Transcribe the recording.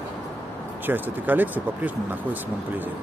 Часть этой коллекции по-прежнему находится в Монплезире.